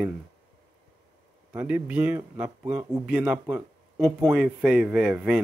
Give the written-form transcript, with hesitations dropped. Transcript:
Tande byen, n ap pran, oubyen n ap pran on ponyen fèy vèvenn.